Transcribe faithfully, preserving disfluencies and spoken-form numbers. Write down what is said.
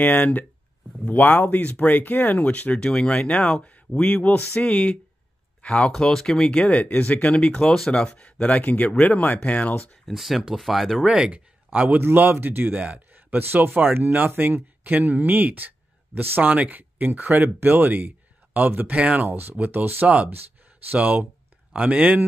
And while these break in, which they're doing right now, we will see how close can we get it. Is it gonna be close enough that I can get rid of my panels and simplify the rig? I would love to do that. But so far, nothing can meet the sonic incredibility of the panels with those subs. So I'm in.